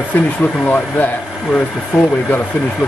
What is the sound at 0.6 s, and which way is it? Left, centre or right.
Speech, left.